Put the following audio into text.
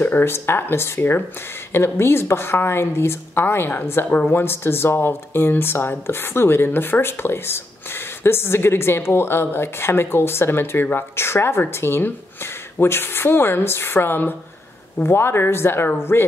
Earth's atmosphere, and it leaves behind these ions that were once dissolved inside the fluid in the first place. This is a good example of a chemical sedimentary rock travertine, which forms from waters that are